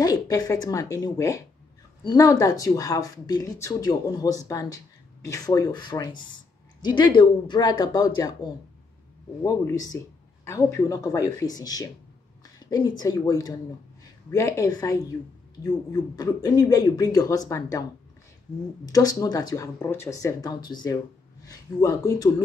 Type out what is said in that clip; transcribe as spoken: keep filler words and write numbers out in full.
There a perfect man anywhere? Now that you have belittled your own husband before your friends, the day they will brag about their own, what will you say? I hope you will not cover your face in shame. Let me tell you what you don't know. Wherever you, you, you, anywhere you bring your husband down, just know that you have brought yourself down to zero. You are going to lose.